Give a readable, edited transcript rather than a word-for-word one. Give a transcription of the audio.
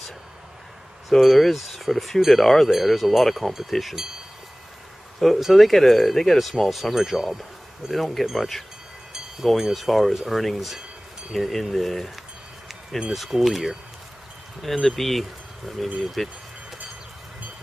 So there is, for the few that are there, there's a lot of competition. So they get a small summer job, but they don't get much going as far as earnings in the school year. And the bee maybe a bit.